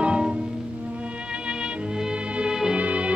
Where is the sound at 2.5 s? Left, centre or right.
Centre.